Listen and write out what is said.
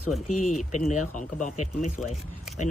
ส่วนที่เป็นเนื้อของกระบองเพชรไม่สวยไป